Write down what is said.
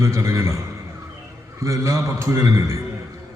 ചടങ്ങുകളാണ്. ഇതെല്ലാ ഭക്തജനങ്ങളുടെയും.